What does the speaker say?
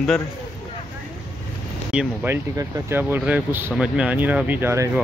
अंदर। ये mobile ticket का क्या बोल रहे हैं कुछ समझ में आ नहीं रहा। अभी जा रहे हो।